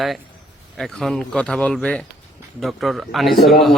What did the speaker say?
এখন কথা বলবে ডক্টর আনিসুল।